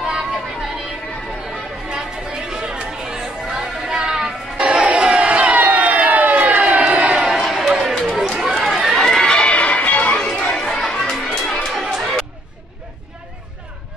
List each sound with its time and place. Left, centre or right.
0.0 s music: centre
1.9 s chatter: centre
4.6 s crowd: right
7.3 s a sound: centre
8.0 s chatter: centre
9.0 s chatter: centre
9.3 s a sound: left
10.5 s children playing: centre
11.3 s chatter: centre